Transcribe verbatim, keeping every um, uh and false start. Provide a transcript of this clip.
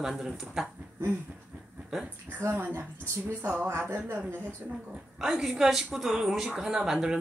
만들면 뚝딱. 응. 응? 그거는 그냥 집에서 아들내미 해주는 거. 아니 그러니까 식구들 음식 하나 만들려면.